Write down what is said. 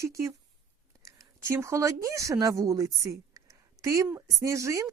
Чим холодніше на вулиці, тим сніжинки.